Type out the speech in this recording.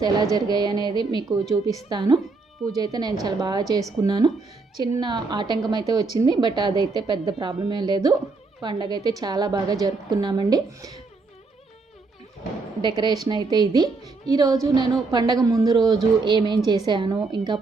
ఎలా జరిగాయి అనేది మీకు చూపిస్తాను. పూజ అయితే నేను చాలా బాగా చేసుకున్నాను. చిన్న ఆటంకం అయితే వచ్చింది, బట్ అదైతే పెద్ద ప్రాబ్లం ఏం లేదు. పండగ అయితే చాలా బాగా జరుపుకున్నామండి. డెకరేషన్ అయితే ఇది. ఈరోజు నేను పండగ ముందు రోజు ఏమేం చేశాను, ఇంకా.